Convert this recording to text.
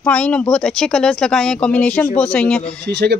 Fine और बहुत अच्छे कलर्स लगाए हैं, कॉम्बिनेशन बहुत सही हैं। शीशे के।